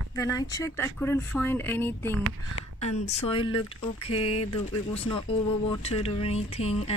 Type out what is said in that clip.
When I checked, I couldn't find anything, and soil looked okay. It was not overwatered or anything.